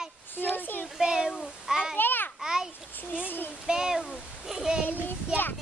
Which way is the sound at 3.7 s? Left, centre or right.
Centre.